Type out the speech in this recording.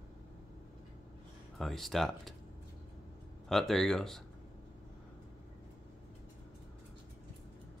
Oh, he stopped. Oh, there he goes.